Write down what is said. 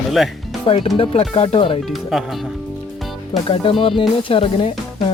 അല്ലേ? ഫൈറ്ററിന്റെ പ്ലക്കാട്ട് വെറൈറ്റീസ്. പ്ലക്കാട്ട് എന്ന് പറഞ്ഞു കഴിഞ്ഞാൽ ചിറകിന്